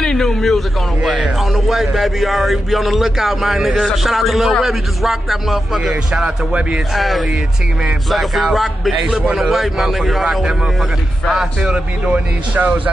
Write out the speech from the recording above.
New music on the way. On the way, baby. You already be on the lookout, my nigga. Shout out to Lil Webby, just rock that motherfucker. Yeah, shout out to Webby and Trilly and T-Man, Sucker Free Rock, big flip on the way, my nigga. Rock that motherfucker. How I feel to be doing these shows.